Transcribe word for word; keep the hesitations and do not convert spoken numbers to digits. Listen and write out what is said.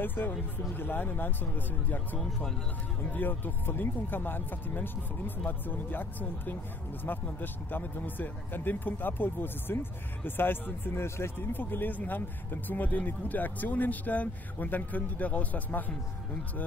Und ich fühle mich alleine, nein, sondern dass wir in die Aktion kommen. Und wir durch Verlinkung kann man einfach die Menschen von Informationen in die Aktion bringen und das macht man am besten damit, wenn man sie an dem Punkt abholt, wo sie sind. Das heißt, wenn sie eine schlechte Info gelesen haben, dann tun wir denen eine gute Aktion hinstellen und dann können die daraus was machen. Und äh,